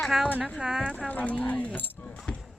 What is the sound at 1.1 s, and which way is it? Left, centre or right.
Speech, left.